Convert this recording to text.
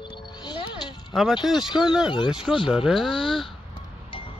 نه. البته اشکال نداره. اشکال داره؟